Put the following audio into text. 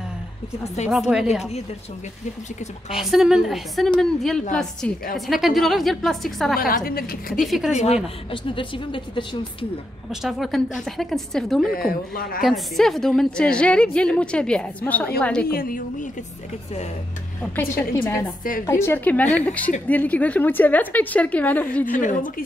قلت لها برافو عليها. قالت لي درتهم، قالت لي كلشي كتبقى أحسن من ديال البلاستيك، حيت حنا كنديروا غير ديال البلاستيك صراحة. هذه فكرة زوينة. اشنو درتي فيهم؟ قالت لي درت فيهم سله. باش تعرفوا حتى حنا كنستافدوا منكم، كنستافدوا من التجارب ديال المتابعات، ما شاء الله عليكم. يوميا يوميا بقيت تشاركي معنا، بقيت تشاركي معنا داكشي ديال اللي كيقول لك المتابعات، بقيت تشاركي معنا في الفيديوهات. هما.